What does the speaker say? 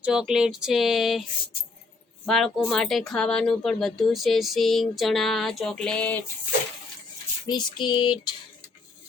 Chocolate છે. બાળકો માટે ખાવાનું પણ બધું છે. સિંગ, ચણા, ચોકલેટ, બિસ્કીટ.